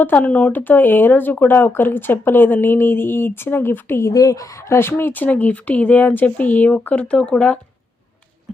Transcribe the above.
తన నోటితో ఏ రోజు కూడా ఒక్కరికి చెప్పలేదు. నేను ఇది ఇచ్చిన గిఫ్ట్ ఇదే, రష్మి ఇచ్చిన గిఫ్ట్ ఇదే అని చెప్పి ఏ ఒక్కరితో కూడా.